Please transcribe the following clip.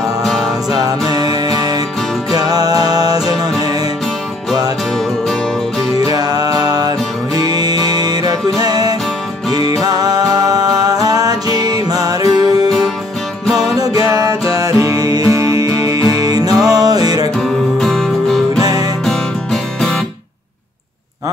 ざめく風の音は扉の開くね。今始まる物語の開くね。